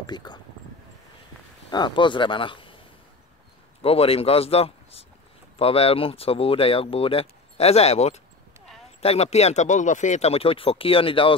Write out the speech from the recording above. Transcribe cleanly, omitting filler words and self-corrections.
Pika. Na, pozdrav, na. Govorim gazda, Pavel mu, co bude, jak bude. Ez el volt. Tegnap pihent a boxba, féltem, hogy hogy fog kijönni, de az.